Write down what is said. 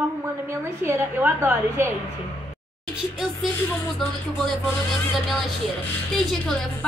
Arrumando a minha lancheira. Eu adoro, gente. Eu sempre vou mudando o que eu vou levando dentro da minha lancheira. Tem dia que eu levo